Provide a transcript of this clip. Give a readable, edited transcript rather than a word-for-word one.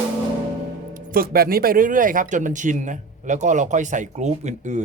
ฝึกแบบนี้ไปเรื่อยๆครับจนมันชินนะ แล้วก็เราค่อยใส่ groove อื่นๆ